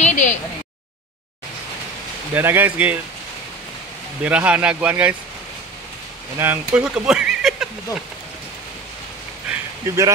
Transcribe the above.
Hindi. Diyan na guys, birahan na guan guys. Kanang uy kabuy. Gibirahan.